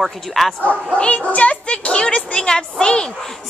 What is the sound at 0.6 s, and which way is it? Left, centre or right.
Speech, left.